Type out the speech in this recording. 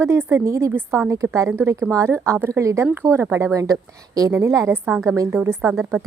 சர்வதேச நீதி விசாரணைக்கு பரிந்துரைக்குமாறு அவர்களிடம் கோரப்பட வேண்டும். ஏனெனில் அரசாங்கம் எந்த ஒரு சந்தர்ப்பத்திலும்